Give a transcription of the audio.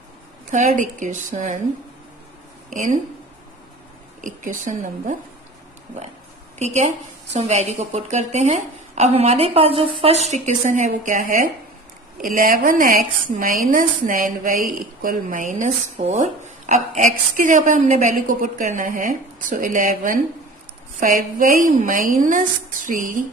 Third equation in equation number 1। ठीक है, सो हम वैल्यू को पुट करते हैं। अब हमारे पास जो फर्स्ट इक्वेशन है वो क्या है, 11x minus 9y equal minus 4। अब x की जगह पर हमने वैल्यू को पुट करना है, सो 11 5y minus 3।